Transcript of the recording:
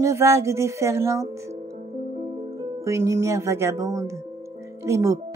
Une vague déferlante ou une lumière vagabonde, les mots.